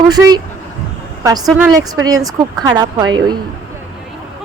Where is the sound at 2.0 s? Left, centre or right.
Centre.